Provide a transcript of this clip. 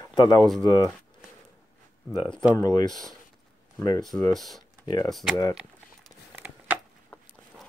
I thought that was the thumb release. Maybe it's this. Yeah, it's that.